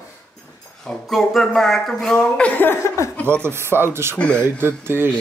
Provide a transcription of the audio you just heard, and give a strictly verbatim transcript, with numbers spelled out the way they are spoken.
Gewoon content maken, bro. Wat een foute schoenen, hé. De tering.